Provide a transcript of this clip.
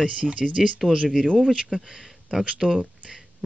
Носите. Здесь тоже веревочка, так что.